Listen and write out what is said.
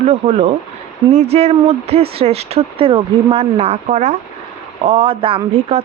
হলো নিজের মধ্যে শ্রেষ্ঠত্বের অভিমান না করা, অদাম্ভিকতা।